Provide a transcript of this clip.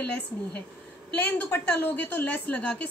Less नहीं है। Plane दुपट्टा लोगे तो लेस लगा के।